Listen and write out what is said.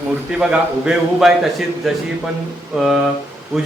मूर्ती बघा, उभे उभ आहे तशीच जशी, पण.